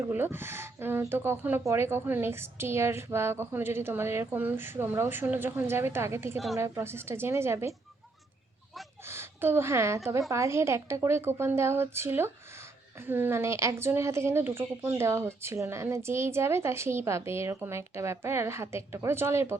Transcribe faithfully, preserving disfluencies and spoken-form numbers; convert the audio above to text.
গুলো তো কখনো পরে, কখনো নেক্সট ইয়ার বা কখনো যদি তোমাদের এরকম তোমরাও শোনো যখন যাবে, তো আগে থেকে তোমরা প্রসেসটা জেনে যাবে। তো হ্যাঁ, তবে পার হেড একটা করে কুপন দেওয়া হচ্ছিলো, মানে একজনের হাতে কিন্তু দুটো কুপন দেওয়া হচ্ছিলো না, মানে যেই যাবে তা সেই পাবে, এরকম একটা ব্যাপার। আর হাতে একটা করে জলের বোতল।